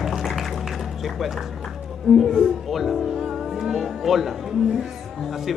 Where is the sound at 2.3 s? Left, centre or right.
Centre.